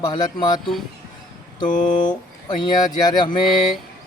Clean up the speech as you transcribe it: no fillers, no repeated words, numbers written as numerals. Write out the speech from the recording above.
હાલતમાં હતું. તો અહીંયા જ્યારે અમે